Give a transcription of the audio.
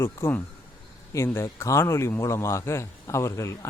இந்த காணொளி மூலமாக அவர்கள்.